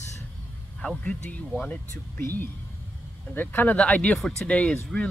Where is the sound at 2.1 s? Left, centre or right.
Left.